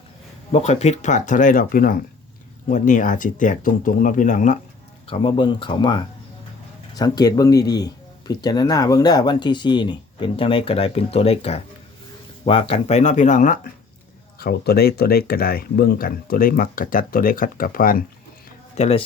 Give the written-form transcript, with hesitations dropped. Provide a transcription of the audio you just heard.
บ่ค่อยผิดพลาดเท่าใดดอกพี่น้อง งวดนี้อาจสิแตกตรงๆ เนาะพี่น้องเนาะ เข้ามาเบิ่ง เข้ามาสังเกตเบิ่งดีๆ พิจารณาเบิ่งเด้อ วันที่ 4 นี่ เป็นจังไดก็ได้ เป็นตัวใดก็ว่ากันไปเนาะพี่น้องเนาะ เข้าตัวใดตัวใดก็ได้ เบิ่งกัน ตัวใดมักก็จัด ตัวใดขัดก็ผ่าน แต่ละ